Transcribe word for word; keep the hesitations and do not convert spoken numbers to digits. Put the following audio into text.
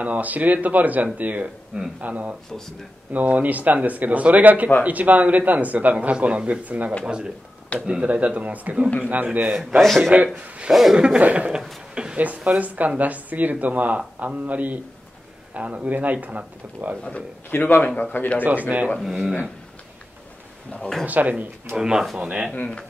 のシルエットパルちゃんっていう、うん。あのそうっすね。のにしたんですけど、それがけはい一番売れたんですよ、多分過去のグッズの中で。マジで。やっていただいたと思うんですけど、なんでガヤガヤガヤガヤ。エスパルス感出しすぎると、まああんまりあの売れないかなってところがあるので。着る場面が限られてくるとかですね。なるほど。おしゃれに。うまい。そうね。うん。